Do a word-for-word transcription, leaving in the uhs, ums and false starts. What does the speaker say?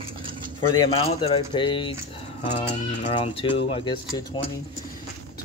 For the amount that I paid, um, around two, I guess two twenty.